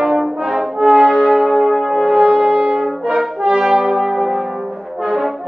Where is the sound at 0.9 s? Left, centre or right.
Right.